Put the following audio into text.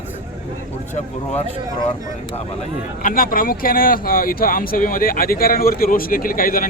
पुढच्या गुरुवार शुक्रवारपर्यंत आम्हाला येईल. अण्णा, प्रामुख्यानं इथं आमसभेमध्ये अधिकाऱ्यांवरती रोष देखील काही जणांनी.